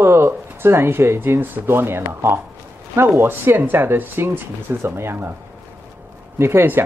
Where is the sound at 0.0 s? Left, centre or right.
Right.